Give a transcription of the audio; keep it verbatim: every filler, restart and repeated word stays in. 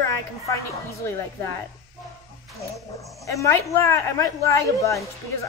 I can find it easily like that. It might lag. I might lag a bunch because